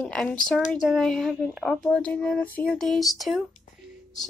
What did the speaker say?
I'm sorry that I haven't uploaded in a few days too.